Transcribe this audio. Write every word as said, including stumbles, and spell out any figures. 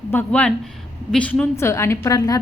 भगवान विष्णूंचं आणि प्रल्हाद.